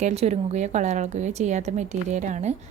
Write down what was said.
ചുരുങ്ങുകയോ കളറിളകുകയോ ചെയ്യാത്ത മെറ്റീരിയലാണ്.